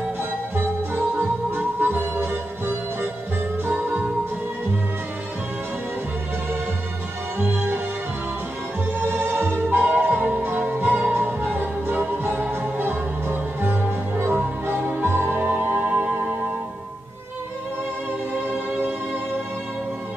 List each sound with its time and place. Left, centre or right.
0.2 s music: right
7.3 s music: right
8.9 s music: right
14.3 s music: right
15.0 s music: right
15.4 s music: right